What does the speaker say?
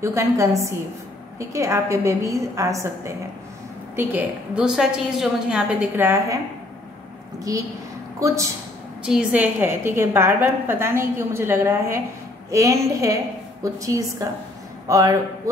You can conceive, ठीक है, आपके बेबी आ सकते हैं, ठीक है। दूसरा चीज़ जो मुझे यहाँ पे दिख रहा है कि कुछ चीज़ें हैं, ठीक है, बार बार पता नहीं क्यों मुझे लग रहा है एंड है कुछ चीज़ का, और।